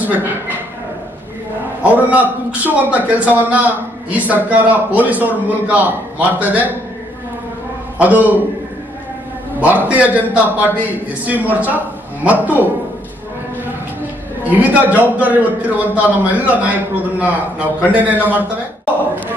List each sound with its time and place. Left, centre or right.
0.1 s speech: right
1.8 s a man's voice: right
7.9 s a man's voice: right
9.6 s a man's voice: right
14.4 s a man's voice: right